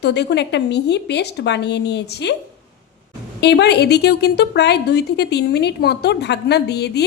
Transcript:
তো দেখুন একটা মিহি পেস্ট বানিয়ে নিয়েছি। এবার এদিকেও কিন্তু প্রায় 2 থেকে 3 মিনিট মতো ঢাকনা দিয়ে দিয়ে